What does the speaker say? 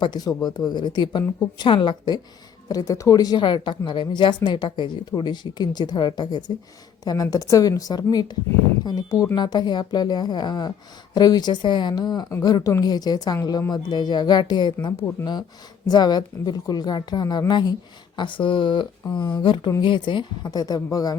चपातीसोबत वगैरे ती पण खूप छान लागते. तर इथं थोडीशी हळद टाकणार आहे मी, जास्त नाही टाकायची, थोडीशी किंचित हळद टाकायची. त्यानंतर चवीनुसार मीठ आणि पूर्ण आता हे आपल्याला ह्या रवीच्या सहाय्यानं घरटून घ्यायचे आहे चांगलं. मधल्या ज्या गाठी आहेत ना पूर्ण जाव्यात, बिलकुल गाठ राहणार नाही असं घरटून घ्यायचं आहे. आता इथं बघा.